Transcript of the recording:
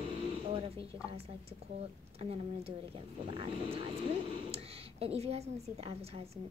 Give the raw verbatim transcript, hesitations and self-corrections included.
or whatever you guys like to call it. And then I'm gonna do it again for the advertisement. And if you guys wanna see the advertisement,